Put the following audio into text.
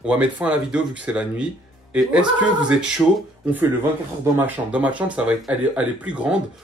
On va mettre fin à la vidéo vu que c'est la nuit. Et est-ce que vous êtes chaud? On fait le 24 heures dans ma chambre. Dans ma chambre, ça va être, elle est plus grande.